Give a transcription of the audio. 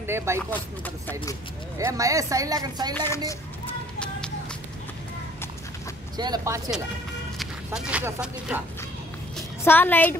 Bike వస్తుంది కదా side. ఏ Mahesh side లాగండి, సైడ్ లాగండి. చేయాల పాస్ చేయాల. సంతిట్రా సంతిట్రా. Sir light.